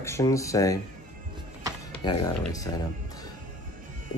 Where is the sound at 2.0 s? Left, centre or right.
Centre.